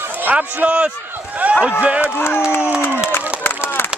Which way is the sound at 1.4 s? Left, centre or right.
Right.